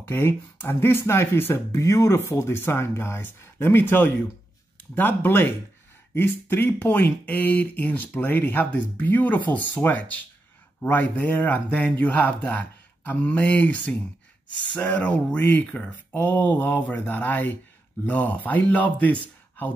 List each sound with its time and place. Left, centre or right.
0.0 s speech: left